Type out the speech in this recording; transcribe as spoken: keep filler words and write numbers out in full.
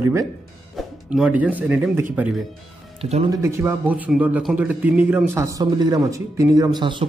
ନୂଆ designs any time ଦେଖିପାରିବେ। ତ ଚାଲନ୍ତୁ ଦେଖିବା। ବହୁତ ସୁନ୍ଦର ଦେଖନ୍ତୁ, ଏଠି ତିନି ଗ୍ରାମ ସାତଶହ ମିଲିଗ୍ରାମ ଅଛି, ତିନି ଗ୍ରାମ ସାତଶହ।